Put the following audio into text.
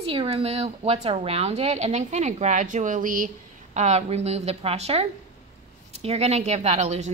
You remove what's around it and then kind of gradually remove the pressure. You're going to give that illusion.